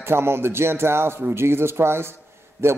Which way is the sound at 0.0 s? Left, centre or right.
Right.